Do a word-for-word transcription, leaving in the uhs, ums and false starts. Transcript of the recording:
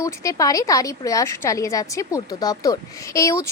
উঠতে পারে তারই প্রয়াস চালিয়ে যাচ্ছে পূর্ত দপ্তর। এই।